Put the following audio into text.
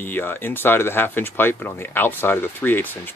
The inside of the 1/2 inch pipe and on the outside of the 3/8 inch.